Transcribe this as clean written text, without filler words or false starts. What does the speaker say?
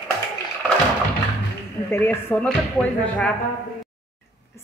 Interessou noutra coisa já.